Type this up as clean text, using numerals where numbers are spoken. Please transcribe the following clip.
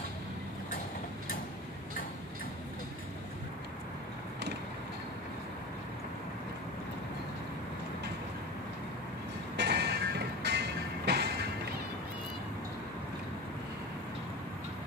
(no speech)